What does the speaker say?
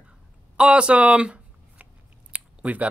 Awesome! We've got